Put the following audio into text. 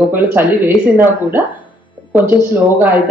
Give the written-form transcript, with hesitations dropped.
ఒకవేళ చలి వేసినా కూడా కొంచెం స్లోగా అయితే.